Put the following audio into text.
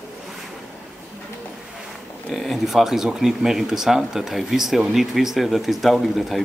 En die vraag is ook niet meer interessant, dat hij wist of niet wist. Dat is duidelijk dat hij